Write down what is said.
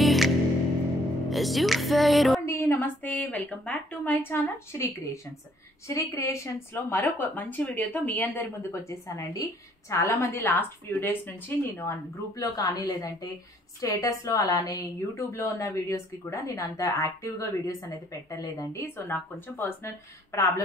As you fade అండి, నమస్తే, welcome back to my channel Sri Creations. Sri క్రియేషన్స్లో మరొక మంచి వీడియోతో మీ అందరి ముందుకు వచ్చేసానండి. చాలామంది last few days నుంచి నేను గ్రూప్లో కానీ లేదంటే స్టేటస్లో అలానే యూట్యూబ్లో ఉన్న వీడియోస్కి కూడా నేను అంత యాక్టివ్గా వీడియోస్ అనేది పెట్టలేదండి. సో నాకు కొంచెం పర్సనల్ ప్రాబ్లమ్.